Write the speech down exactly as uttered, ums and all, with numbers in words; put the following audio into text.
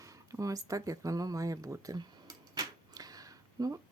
Ось так, як воно має бути. Ну,